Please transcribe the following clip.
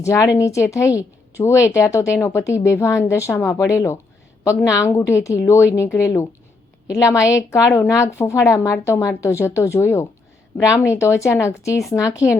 ઝાડ નીચે થઈ જુએ ત્યાં તો તેનો પતિ બેભાન દશામાં પડેલો, પગના અંગૂઠેથી લોહી નીકળેલું. એટલામાં એક કાળો નાગ ફૂફાડા મારતો મારતો જતો જોયો. બ્રાહ્મણી તો અચાનક ચીસ નાખી અને